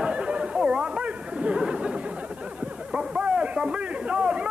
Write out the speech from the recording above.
All right, mate. Prepare to meet the